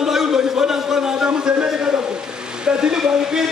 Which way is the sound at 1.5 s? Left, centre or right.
Right.